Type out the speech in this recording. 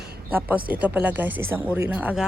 Tapos ito pala guys, isang uri ng aga.